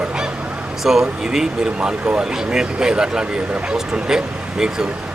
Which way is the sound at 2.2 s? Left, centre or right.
Centre.